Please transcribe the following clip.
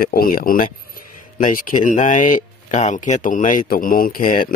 Ong ya ong nai. Nai khe nai, kaham khe tongnai tongmung khe.